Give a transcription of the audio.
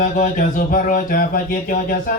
Suvacco ca subharo ca appakicco ca